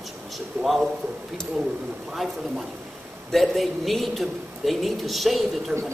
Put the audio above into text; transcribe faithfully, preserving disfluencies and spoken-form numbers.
That go out for people who are gonna apply for the money, that they need to, they need to say that they're gonna.